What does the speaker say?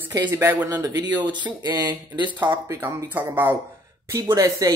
It's Kaycee back with another video with you, and in this topic, I'm gonna be talking about people that say